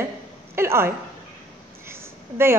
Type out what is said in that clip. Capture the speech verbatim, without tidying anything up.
ال I. They.